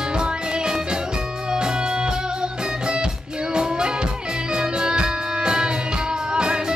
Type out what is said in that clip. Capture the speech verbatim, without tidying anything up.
Wanting to hold you in my arms.